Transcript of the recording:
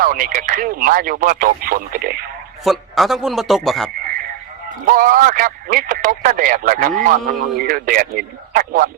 านี่ก็คือมาอยู่บ่ตกฝนก็ได้ ฝนเอาทั้งพุ่นบ่ตกบ่ครับ บ่ครับมีแต่ตกแต่แดดล่ะครับฮ้อนวือๆอยู่แดดนี่ทั้งวัน